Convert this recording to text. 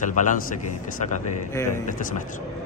El balance que sacas de este semestre.